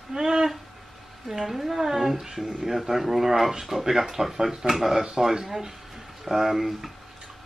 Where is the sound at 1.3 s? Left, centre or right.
Centre.